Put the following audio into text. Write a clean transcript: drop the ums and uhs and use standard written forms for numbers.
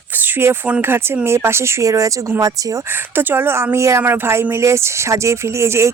শুয়ে ফোন ঘাঁটছে, মেয়ে পাশে শুয়ে রয়েছে, ঘুমাচ্ছেও। তো চলো আমি আর আমার ভাই মিলে সাজিয়ে ফেলি। এই যে এই।